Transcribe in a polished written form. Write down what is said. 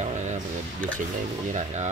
Mọi người điều chỉnh đây, ví dụ như này đó.